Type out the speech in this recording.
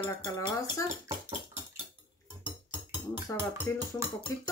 La calabaza. Vamos a batirlos un poquito.